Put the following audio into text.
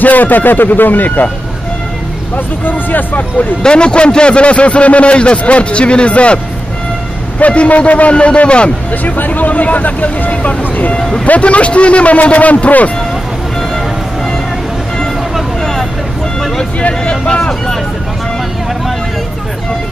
Ce au atacat-o pe Domnica? Las ducă Rusia să fac poliție. Dar nu contează, lasă-l să rămână aici, dar foarte civilizat. Poate e moldovan, moldovan. Dar ce făcut moldovan dacă el nu știe, nu știe? Poate nu știe limba, moldovan prost.